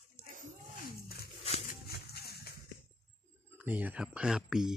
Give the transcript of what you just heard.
นี่นะครับ 5 ปี